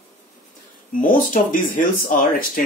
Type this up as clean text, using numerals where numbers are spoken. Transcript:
Most of these hills are extended.